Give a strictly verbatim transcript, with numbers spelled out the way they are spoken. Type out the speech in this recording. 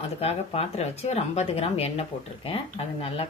அதுக்காக பாத்திரம் வச்சு ஒரு ஐம்பது கிராம் எண்ணெய் போட்டிருக்கேன். அது நல்லா.